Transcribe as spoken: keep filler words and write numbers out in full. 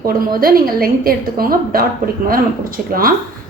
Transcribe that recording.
போடும்போது நீங்கள் லென்த் எடுத்துக்கோங்க, டாட் பிடிக்கும் போது நம்ம பிடிச்சிக்கலாம்.